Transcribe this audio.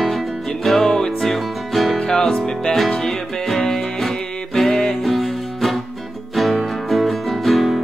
You know it's you that calls me back here, baby.